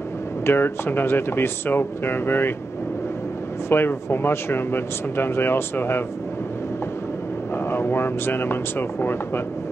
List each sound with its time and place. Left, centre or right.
0.5 s speech: left
3.6 s speech: left
7.7 s speech: left